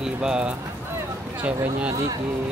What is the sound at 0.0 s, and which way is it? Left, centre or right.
Speech, centre.